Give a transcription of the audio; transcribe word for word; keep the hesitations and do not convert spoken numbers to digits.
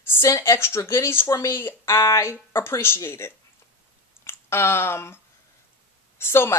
Sent extra goodies for me. I appreciate it. Um, so much.